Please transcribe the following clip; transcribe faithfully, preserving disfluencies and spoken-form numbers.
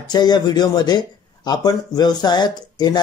आजच्या या व्हिडिओमध्ये आपण व्यवसायात येणार.